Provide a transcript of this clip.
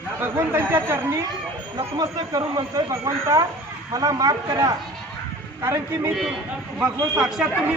भगवंतांच्या चरणी नतमस्तक करून म्हणतोय, भगवंता मला माफ करा, कारण की मी भगवंत साक्षात तुम्ही.